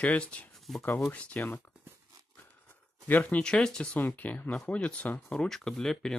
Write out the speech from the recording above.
Часть боковых стенок. В верхней части сумки находится ручка для переноса.